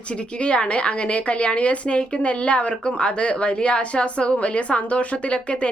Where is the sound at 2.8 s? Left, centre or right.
Left.